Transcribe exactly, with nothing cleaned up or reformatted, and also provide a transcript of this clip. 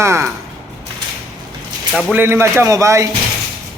Tabule ni ma chámo bai.